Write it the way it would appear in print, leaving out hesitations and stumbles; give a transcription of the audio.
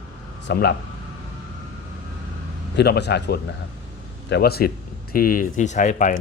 สำหรับ พี่น้องประชาชนนะครับ แต่ว่าสิทธิ์ที่ใช้ไป